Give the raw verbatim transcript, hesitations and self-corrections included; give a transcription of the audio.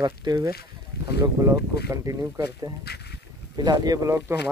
रखते हुए हम लोग ब्लॉग को कंटिन्यू करते हैं। फिलहाल ये ब्लॉग तो हमारा।